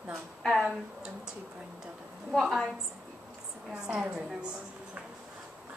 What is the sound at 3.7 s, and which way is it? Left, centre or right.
Speech, centre.